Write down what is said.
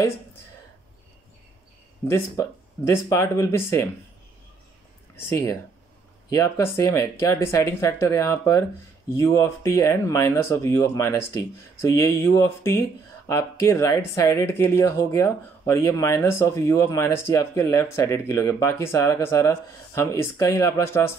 This part will be same. See here, ये आपका same है। क्या डिसाइडिंग फैक्टर है यहाँ पर? U of t and minus of u of minus t. So ये u of t आपके राइट साइडेड के लिए हो गया और ये minus of u of minus t आपके लेफ्ट साइडेड के लिए हो गया। बाकी सारा का सारा हम इसका ही लाप्लास ट्रांसफॉर्म।